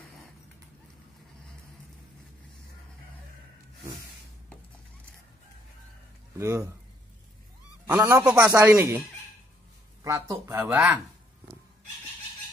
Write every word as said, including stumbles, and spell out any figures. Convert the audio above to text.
Lho. Ana napa Pak Sali niki? Platuk bawang.